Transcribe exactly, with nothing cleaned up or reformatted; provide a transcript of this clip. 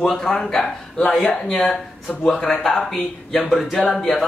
Kerangka, layaknya sebuah kereta api yang berjalan di atas.